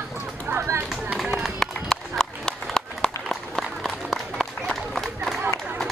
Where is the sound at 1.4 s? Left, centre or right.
Centre.